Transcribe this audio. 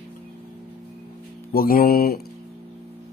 Huwag niyong